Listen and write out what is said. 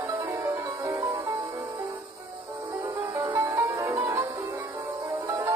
(no speech)